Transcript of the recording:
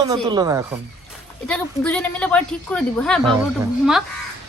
তুলো না এখন। এটাকে দুজনে মিলে পরে ঠিক করে দিব। হ্যাঁ বাবু একটু ঘুমা।